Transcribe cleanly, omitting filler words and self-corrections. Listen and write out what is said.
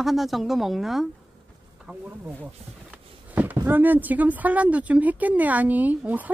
하나 정도 먹나? 강구는 먹어. 그러면 지금 산란도 좀 했겠네. 아니,